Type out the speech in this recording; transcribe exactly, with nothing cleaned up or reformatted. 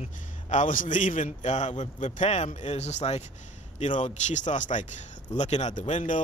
I was leaving uh, with, with Pam, it was just like, you know, she starts like looking out the window.